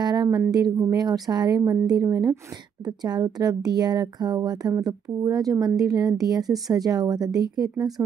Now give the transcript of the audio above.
सारा मंदिर घूमे और सारे मंदिर में ना मतलब चारों तरफ दिया रखा हुआ था, मतलब पूरा जो मंदिर है ना दिया से सजा हुआ था। देख के इतना।